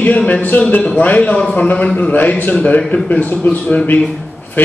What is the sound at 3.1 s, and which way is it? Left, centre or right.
Speech, left.